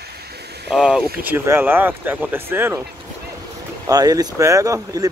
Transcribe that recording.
O que tiver lá, o que tá acontecendo, aí eles pegam e liberam.